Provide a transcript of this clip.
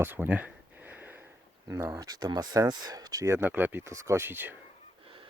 Rosło, nie? No, czy to ma sens, czy jednak lepiej to skosić?